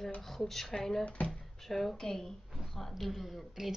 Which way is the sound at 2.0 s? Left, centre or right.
Centre.